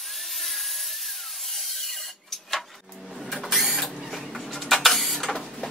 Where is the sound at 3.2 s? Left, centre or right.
Centre.